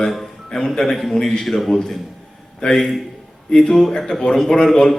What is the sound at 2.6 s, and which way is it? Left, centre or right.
A man's voice, centre.